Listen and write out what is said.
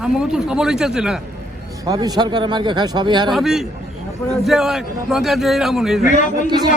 আমাকে তো সবল হইতেছে না। সবই সরকারের মার্কে খায়, সবই হারায়। সবই যে হয় লঙ্কা দিয়ে এমন হয়ে যায়।